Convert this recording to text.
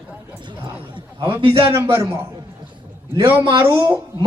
હવે બીજા નંબરમાં લ્યો મારું.